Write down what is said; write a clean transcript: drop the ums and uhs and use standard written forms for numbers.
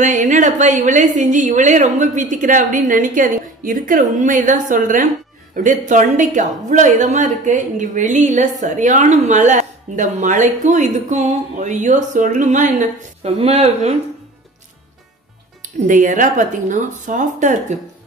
என்னடாப்பா இவளே செஞ்சு இவளே ரொம்ப பீத்திக்கிறா அப்படின்னு நினைக்காதீங்க. இருக்கிற உண்மைதான் சொல்றேன். அப்படியே தொண்டைக்கு அவ்வளோ இதமா இருக்கு. இங்க வெளியில சரியான மழை. இந்த மழைக்கும் இதுக்கும் ஐயோ சொல்லணுமா என்ன, ரொம்ப இருக்கும். இந்த எறா பாத்தீங்கன்னா சாஃப்டா இருக்கு.